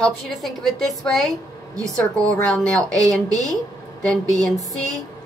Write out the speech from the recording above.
Helps you to think of it this way. You circle around nail A and B, then B and C,